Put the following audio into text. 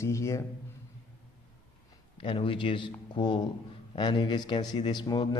See here, and which is cool. And you guys can see the smoothness.